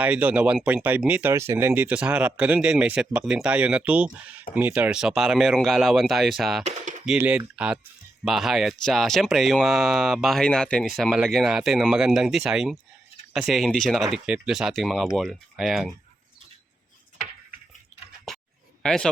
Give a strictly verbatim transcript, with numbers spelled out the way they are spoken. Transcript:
Tayo doon na one point five meters, and then dito sa harap, ganun din, may setback din tayo na two meters. So para merong galawan tayo sa gilid at bahay. At uh, syempre yung uh, bahay natin is uh, malagyan natin ng magandang design kasi hindi siya nakadikit doon sa ating mga wall. Ayan. Ayan, so